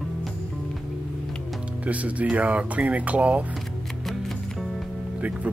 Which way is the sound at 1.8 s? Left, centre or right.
Right.